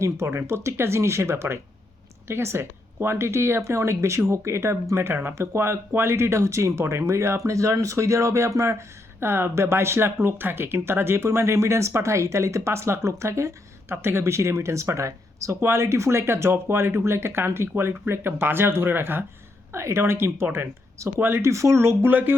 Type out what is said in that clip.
Important প্রত্যেকটা জিনিসের ব্যাপারে, ঠিক আছে? কোয়ান্টিটি আপনি অনেক বেশি হোক এটা ম্যাটার না, আপনি কোয়ালিটিটা হচ্ছে ইম্পর্টেন্ট। আপনি ধরেন সৌদি আরবে আপনার 22 লাখ লোক থাকে, কিন্তু তারা যে পরিমাণ রেমিটেন্স পাঠায়, ইতালিতে 5 লাখ লোক থাকে, তার থেকে বেশি রেমিটেন্স পাঠায়। সো কোয়ালিটিফুল একটা জব, কোয়ালিটিফুল একটা কান্ট্রি, কোয়ালিটিফুল একটা বাজার ধরে রাখা, এটা অনেক ইম্পর্টেন্ট। সো কোয়ালিটিফুল লোকগুলোকে।